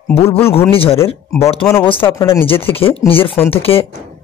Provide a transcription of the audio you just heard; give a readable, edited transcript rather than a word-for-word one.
বুলবুল ঘূর্ণিঝড়ের বর্তমান অবস্থা আপনারা নিজে থেকে নিজের ফোন থেকে।